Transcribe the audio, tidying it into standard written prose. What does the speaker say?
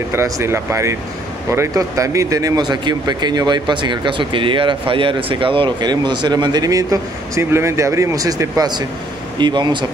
Detrás de la pared, ¿correcto? También tenemos aquí un pequeño bypass en el caso que llegara a fallar el secador o queremos hacer el mantenimiento, simplemente abrimos este pase y vamos a